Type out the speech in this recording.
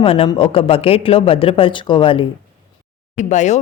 మనం ఒక బకెట్లో భద్రపరచుకోవాలి. ఈ బయో.